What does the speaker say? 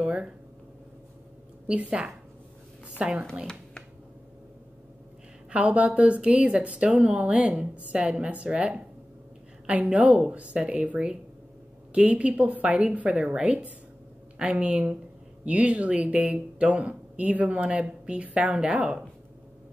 Door. We sat silently. "How about those gays at Stonewall Inn?" said Meseret. "I know," said Avery. "Gay people fighting for their rights? I mean, usually they don't even want to be found out."